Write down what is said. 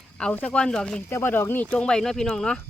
เอาซะก่อนดอกนี้แต่ว่าดอกนี้จงไว้เนาะพี่น้องเนาะ